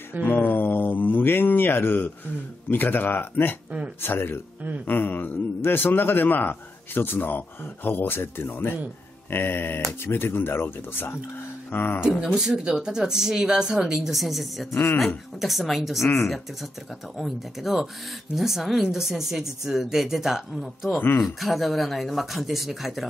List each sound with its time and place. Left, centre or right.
0.2 s a man's voice: left
12.4 s speech: centre
14.7 s a man's voice: left
15.4 s speech: centre
17.2 s speech: centre